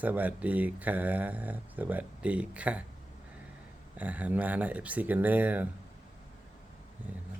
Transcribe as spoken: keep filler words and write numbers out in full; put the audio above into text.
สวัสดีครับ สวัสดีค่ะ อาหันมาหา FC กันแล้ว นี่